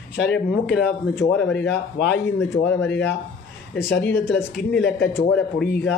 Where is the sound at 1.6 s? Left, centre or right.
Left.